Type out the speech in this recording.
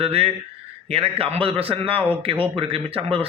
எனக்கு 50% தான் okay hope இருக்குது, மிச்சம் 50.